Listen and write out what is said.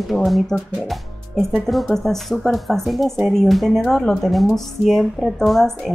Qué bonito queda. Este truco está súper fácil de hacer y un tenedor lo tenemos siempre todas en